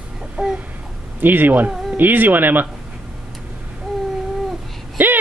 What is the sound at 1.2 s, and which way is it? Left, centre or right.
Speech, right.